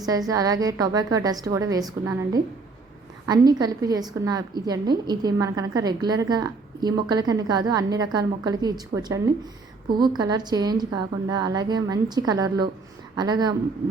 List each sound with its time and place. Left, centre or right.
0.0 s a woman's voice: centre